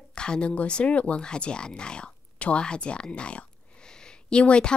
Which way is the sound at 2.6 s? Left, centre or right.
Left.